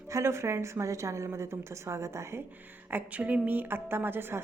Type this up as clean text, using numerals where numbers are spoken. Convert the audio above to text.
Hello friends, माझ्या चॅनलमध्ये तुमचं स्वागत आहे. ॲक्च्युली मी आत्ता माझ्या.